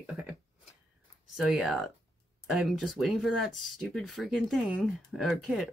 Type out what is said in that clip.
Okay. So yeah, I'm just waiting for that stupid freaking thing or kit.